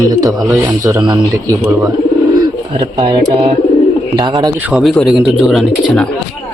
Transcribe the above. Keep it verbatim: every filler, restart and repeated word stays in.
নিলে তো ভালোই, আর জোড়া না নিলে কী বলবো। আরে পায়রাটা ডাকাডাকি সবই করে, কিন্তু জোড়া নিচ্ছে না।